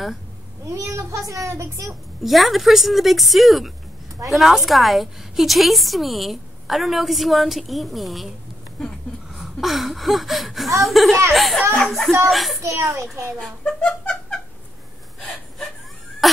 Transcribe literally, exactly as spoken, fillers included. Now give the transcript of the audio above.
You mean the person in the big suit? Yeah, the person in the big suit. The mouse guy. He chased me. I don't know, because he wanted to eat me. Oh yeah, so, so scary, Taylor.